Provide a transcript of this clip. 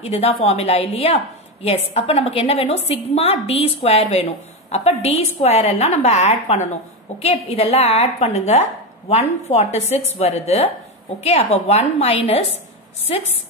இதுதான் ஃபார்முலா இல்லையா? எஸ். அப்ப நமக்கு என்ன வேணும்? Sigma D square வேணும். அப்ப டி ஸ்கொயர் எல்லாம் நம்ம ஆட் பண்ணணும். ஓகே, இதெல்லாம் ஆட் பண்ணுங்க. 146 வருது. ஓகே, அப்ப 1 மைனஸ் 6.